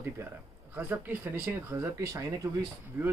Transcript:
ही प्यारा है, गजब की फिनिशिंग, गजब की शाइन है, क्योंकि व्यूअर्स।